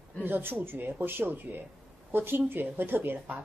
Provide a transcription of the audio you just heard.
比如说触觉或嗅觉或听觉会特别的发。